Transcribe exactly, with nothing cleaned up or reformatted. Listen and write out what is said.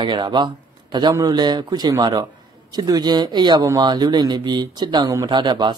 ခဲ့တာပါ။ဒါကြောင့်မလို့လဲအခုချိန်မှာတော့ချစ်သူချင်းအိပ်ရာပေါ်မှာလူးလိမ့်နေပြီးချစ်တံကိုမထားတတ်ပါ။